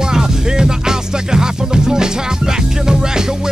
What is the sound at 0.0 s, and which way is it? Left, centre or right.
Music, right.